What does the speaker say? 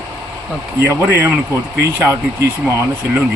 ఎవరు ఏమనుకోవద్దు, screen shot తీసి మా వాళ్ళ సెల్లో.